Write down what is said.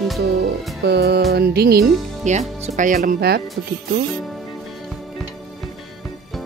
Untuk pendingin ya, supaya lembab begitu.